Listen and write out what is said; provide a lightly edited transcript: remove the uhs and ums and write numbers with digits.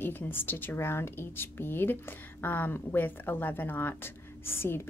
You can stitch around each bead with 11-aught seed.